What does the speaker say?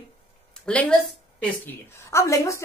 Language test के लिए। अब लैंग्वेज।